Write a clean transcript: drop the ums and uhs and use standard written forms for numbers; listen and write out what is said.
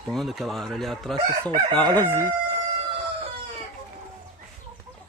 Aquela área ali atrás para soltá-las e.